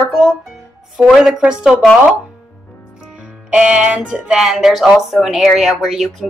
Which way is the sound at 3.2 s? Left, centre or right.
Centre.